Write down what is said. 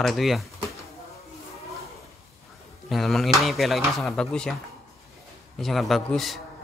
Itu ya. Nah, teman, ini peleknya sangat bagus ya. Ini sangat bagus.